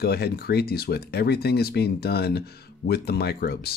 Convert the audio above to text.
Go ahead and create these with. Everything is being done with the microbes.